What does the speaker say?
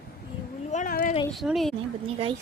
ಈ ಹುಲ್ಗಳು ಅವೇ ಗೈಸ್, ನೋಡಿ. ಬನ್ನಿ ಗೈಸ್.